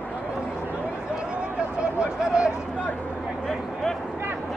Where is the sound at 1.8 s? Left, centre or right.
Centre.